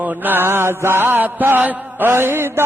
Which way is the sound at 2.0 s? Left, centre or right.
Right.